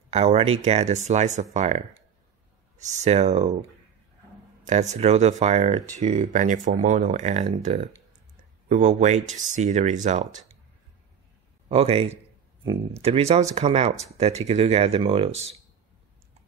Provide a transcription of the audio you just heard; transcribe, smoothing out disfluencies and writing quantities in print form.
I already get a slice of fire. So let's load the fire to Binding4Mono and we will wait to see the result. Okay, the results come out. Let's take a look at the models.